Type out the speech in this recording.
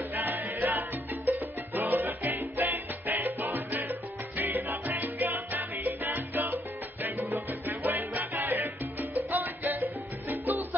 Caerá. Todo el que intente correr, si no aprendió caminando, seguro que se vuelve a caer. Oye, si tú